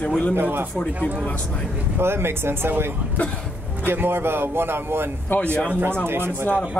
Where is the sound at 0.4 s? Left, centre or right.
Right.